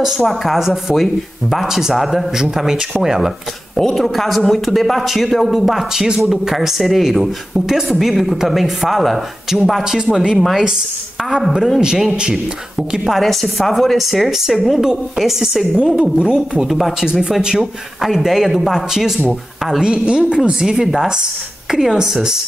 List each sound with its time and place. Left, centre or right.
0.2 s speech: centre
3.7 s speech: centre
9.8 s speech: centre
11.8 s speech: centre
13.2 s speech: centre
16.6 s speech: centre
17.0 s speech: centre